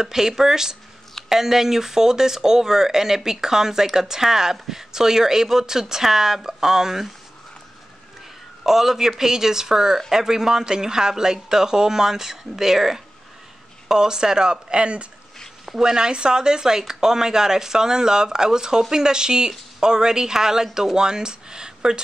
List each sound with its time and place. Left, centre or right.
0.0 s speech: centre
8.6 s speech: centre; by 15.0 s right
15.6 s speech: centre